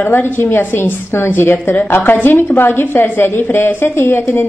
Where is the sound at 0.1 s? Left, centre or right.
Left.